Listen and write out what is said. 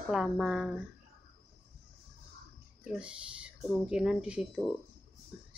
Lama. Terus kemungkinan di situ.